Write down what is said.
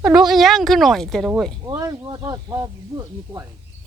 ปลาดุกอีหยังคือหน่อยแต่ละเว้ย โอ้ยว่าทอดพอเบื่อมีกว่า